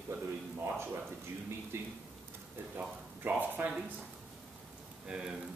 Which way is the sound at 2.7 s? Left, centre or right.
Right.